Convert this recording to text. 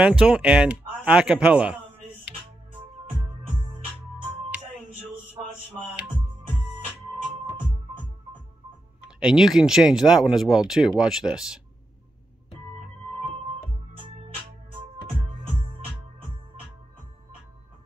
And a cappella. And you can change that one as well too. Watch this.